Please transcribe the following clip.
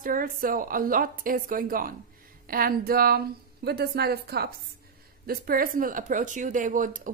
So a lot is going on. And with this Knight of Cups, this person will approach you. They would